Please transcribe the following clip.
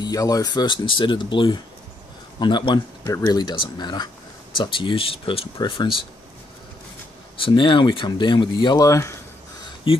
Yellow first instead of the blue on that one, but it really doesn't matter. It's up to you, it's just personal preference. So now we come down with the yellow. You